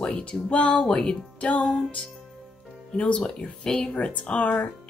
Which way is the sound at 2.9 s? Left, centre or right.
Left.